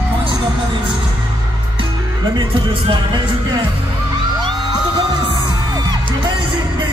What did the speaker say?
광 씨도 한마디 해주시죠. Let me introduce my amazing band. The Boys! The amazing.